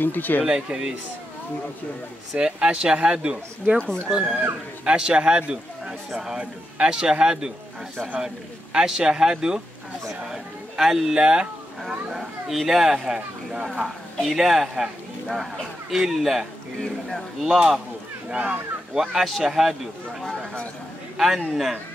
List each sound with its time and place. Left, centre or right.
0.0 s speech: left
0.4 s speech: right
2.3 s a man's voice: right
3.7 s speech: centre
4.1 s a man's voice: centre
8.7 s a man's voice: centre
11.1 s a man's voice: centre
11.8 s speech: centre
13.8 s a man's voice: centre
21.4 s speech: centre